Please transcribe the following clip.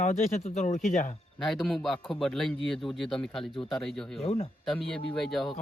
જઈશ ને તો તને ઓળખી જા. ના, એ તો હું આખો બદલાઈને જઈએ, જોજે તમે ખાલી જોતા રહી જાઓ. એવું ને? તમે એ બીવાઈ જાઓ.